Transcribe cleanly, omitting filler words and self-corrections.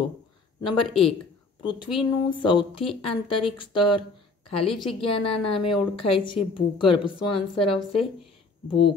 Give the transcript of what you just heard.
Number 1, પૃથ્વીનું સૌથી આંતરિક સ્તર ખાલી જગ્યાના નામે ઓળખાય છે. ભૂગર્ભ. શું આન્સર આવશે?